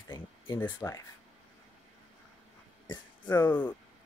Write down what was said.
In this life. So.